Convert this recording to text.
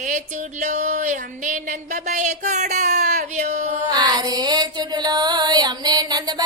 ચૂડલો અમને નંદ બાબાએ ઘડાવ્યો. આરે ચૂડલો અમને નંદ.